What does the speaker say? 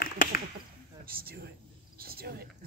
Just do it. Just do it.